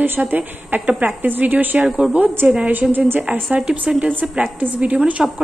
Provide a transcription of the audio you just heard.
সাথে একটা practice video share করব। জেনারেশন চেঞ্জের অ্যাসার্টিভ সেন্টেন্সের প্র্যাকটিস ভিডিও, মানে সবকটা।